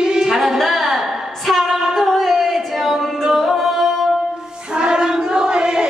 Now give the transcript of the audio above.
잘한다. 사랑도 애정도. 사랑도.